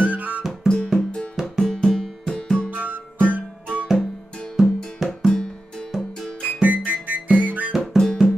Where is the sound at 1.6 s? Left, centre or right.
Centre.